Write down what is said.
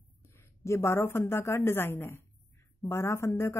ये 12 फंदा का डिज़ाइन है, 12 फंदे का।